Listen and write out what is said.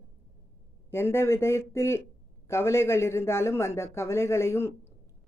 எந்த விதத்தில் கவலைகள் இருந்தாலும் அந்த கவலைகளையும்